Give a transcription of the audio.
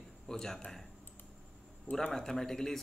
हो जाता है। पूरा मैथमेटिकली।